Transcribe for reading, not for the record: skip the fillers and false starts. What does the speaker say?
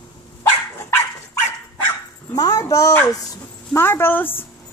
Marbles. Marbles.